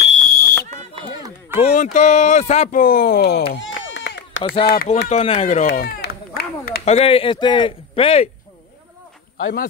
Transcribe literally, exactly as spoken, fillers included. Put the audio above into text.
Punto sapo. O sea, punto negro. Ok, este, Pey. Hay más.